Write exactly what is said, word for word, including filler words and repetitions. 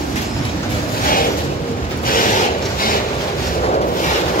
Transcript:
(no speech)